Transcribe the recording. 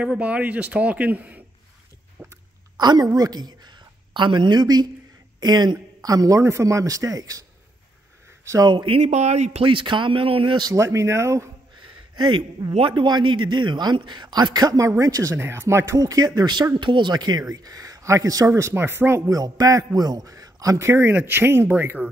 Everybody just talking. I'm a rookie. I'm a newbie, and I'm learning from my mistakes. So anybody, please comment on this. Let me know. Hey, what do I need to do? I've cut my wrenches in half. My toolkit, there are certain tools I carry. I can service my front wheel, back wheel. I'm carrying a chain breaker.